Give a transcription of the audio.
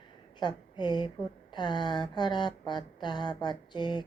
Sabbe buddhā balappattā, paccekānañca